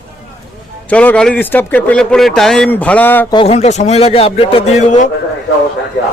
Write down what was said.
চলো গাড়ির স্টাফকে পেলে পরে টাইম, ভাড়া, ক ঘন্টা সময় লাগে আপডেটটা দিয়ে দেবো।